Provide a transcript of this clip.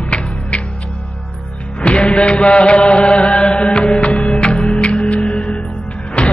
எந்த வாழ்வு.